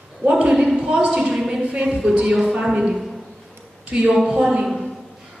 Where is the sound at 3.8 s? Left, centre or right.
Right.